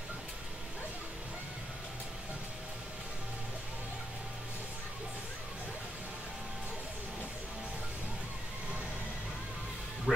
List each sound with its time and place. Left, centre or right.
10.1 s music: right